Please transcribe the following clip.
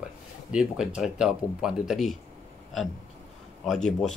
Dia bukan cerita perempuan tu tadi. Kan? Rajin puasa.